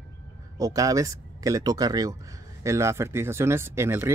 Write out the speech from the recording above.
O cada vez que le toca riego. La fertilización es en el riego.